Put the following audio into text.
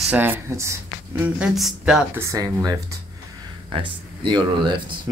Say it's not the same lift as the other lift.